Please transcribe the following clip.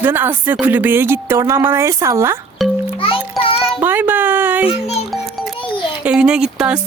Asya kulübeye gitti. Oradan bana el salla. Bye bye. Bay bay. Ben evimdeyim. Evine gitti Asya.